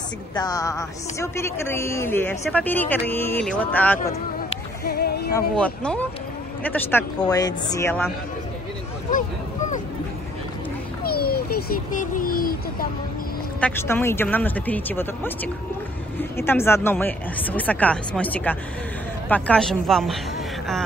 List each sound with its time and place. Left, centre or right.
0.4 s a man's voice: centre
4.8 s speech: left
5.3 s a man's voice: centre
11.1 s a sound: left
13.6 s a man's voice: centre